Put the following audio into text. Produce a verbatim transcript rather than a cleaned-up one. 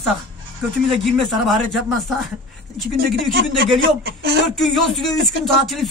Götümüze girmezse, araba hararet yapmazsa iki günde gidip iki günde geliyorum. Dört gün yol sürüyor, üç gün tatili.